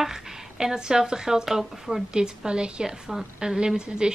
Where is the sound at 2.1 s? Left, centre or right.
Right.